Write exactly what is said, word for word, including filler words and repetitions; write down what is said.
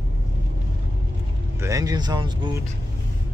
The engine sounds good.